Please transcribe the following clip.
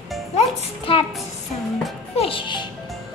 Let's catch some fish.